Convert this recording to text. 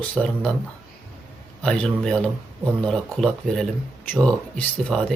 Dostlarından ayrılmayalım, onlara kulak verelim, çok istifade.